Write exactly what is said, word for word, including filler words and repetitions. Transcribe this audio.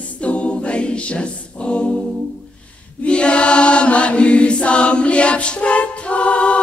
Du weisst es auch, wie man uns am liebsten.